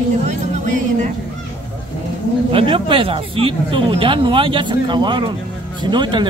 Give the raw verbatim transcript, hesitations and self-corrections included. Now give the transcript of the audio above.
Te doy, no me voy a llenar. Dame un pedacito, ya no hay, ya se acabaron. Si no, ahorita le